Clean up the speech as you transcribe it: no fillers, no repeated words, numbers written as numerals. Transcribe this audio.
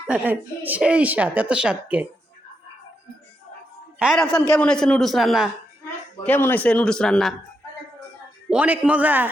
সেই স্বাদ, এত স্বাদকে। হ্যাঁ রাফসান, কেমন হয়েছে নুডলস রান্না? কেমন হয়েছে নুডলস রান্না? অনেক মজা।